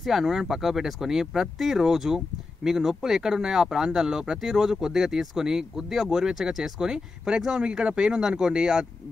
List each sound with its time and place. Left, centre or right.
0.0 s speech: centre